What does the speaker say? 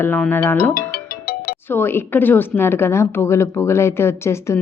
ఉన్న దానిలో. సో ఇక్కడ చూస్తున్నారు కదా, పొగలు పొగలు అయితే వచ్చేస్తుంది.